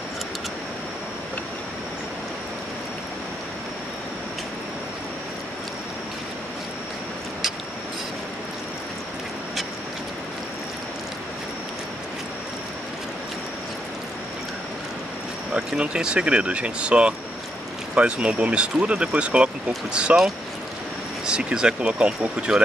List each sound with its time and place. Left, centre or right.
15.7 s speech: centre
21.3 s speech: centre